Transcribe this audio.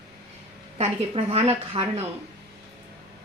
దానికి ప్రధాన కారణం.